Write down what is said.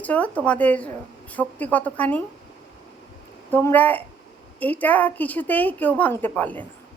তোমাদের শক্তি কতখানি, তোমরা এইটা কিছুতেই কেউ ভাঙতে পারলে না।